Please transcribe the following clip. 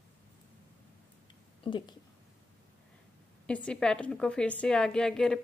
देखिए इसी पैटर्न को फिर से आगे आगे।